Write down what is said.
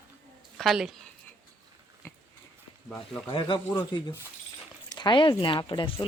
ખાલી. બાટલો કયા કા પૂરો થઈ ગયો? થાય જ ને આપણે. શું.